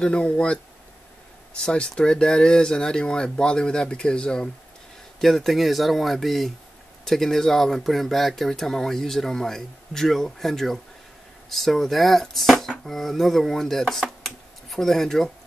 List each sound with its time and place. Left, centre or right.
0.0 s speech: centre
5.2 s speech: centre